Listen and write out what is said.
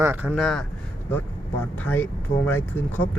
ข้างหน้ารถปลอดภัยพวงมาลัยคืนครบ